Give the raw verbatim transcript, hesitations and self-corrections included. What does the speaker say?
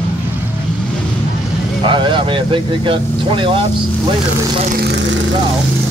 I, I mean, I think they got twenty laps later, they finally figured this out.